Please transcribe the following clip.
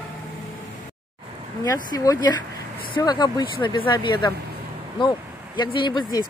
У меня сегодня все как обычно, без обеда. Ну, я где-нибудь здесь.